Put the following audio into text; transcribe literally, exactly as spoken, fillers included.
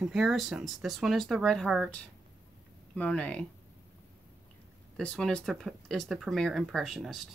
Comparisons. This one is the Red Heart Monet. This one is the is the Premier Impressionist.